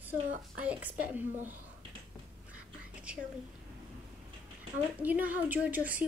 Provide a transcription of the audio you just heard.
So I expect more. Actually, I want, you know how JoJo.